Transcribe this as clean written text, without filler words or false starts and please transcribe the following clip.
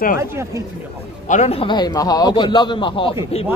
Why do you have hate in your heart? I don't have hate in my heart. I've got love in my heart for people.